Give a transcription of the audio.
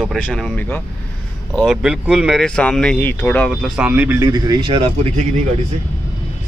Operation है mummy का। और बिल्कुल मेरे सामने ही, थोड़ा मतलब सामने बिल्डिंग दिख रही है, शायद आपको दिखेगी नहीं गाड़ी से।